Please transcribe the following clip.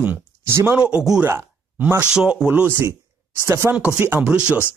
Jimano Ogura, Maxwell Woloze, Stefan Kofi Ambrosius.